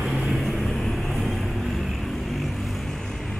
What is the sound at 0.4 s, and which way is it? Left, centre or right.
Vehicle, centre.